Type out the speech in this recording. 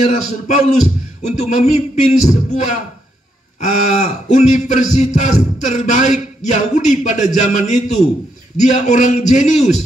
Rasul Paulus untuk memimpin sebuah universitas terbaik Yahudi pada zaman itu. Dia orang jenius.